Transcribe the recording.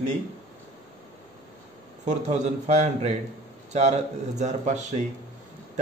4500, 4500.